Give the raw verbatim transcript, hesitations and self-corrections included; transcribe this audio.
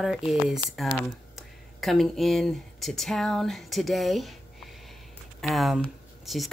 Is um, coming in to town today. Um, she's